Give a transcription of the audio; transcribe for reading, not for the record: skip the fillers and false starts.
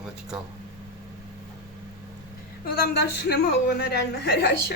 Натікала. Ну, там далі не можу, вона реально гаряча.